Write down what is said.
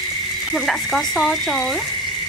ខ្ញុំដាក់ស្ករសចូល។